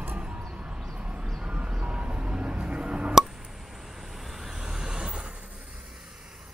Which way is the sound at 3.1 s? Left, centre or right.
Centre.